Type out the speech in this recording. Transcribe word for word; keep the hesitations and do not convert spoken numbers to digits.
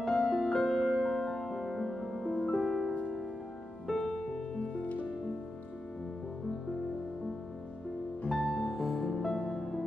(no speech)